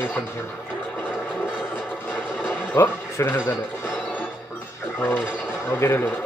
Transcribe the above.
From here. Oh, shouldn't have done it. Oh, I'll get it later.